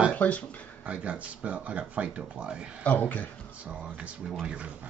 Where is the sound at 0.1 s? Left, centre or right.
Centre.